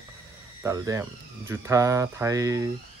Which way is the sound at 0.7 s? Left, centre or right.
Centre.